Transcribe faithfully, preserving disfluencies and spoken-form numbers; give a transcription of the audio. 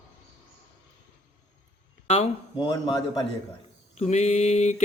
नाव? मोहन महादेव पालयेकर. तुमी.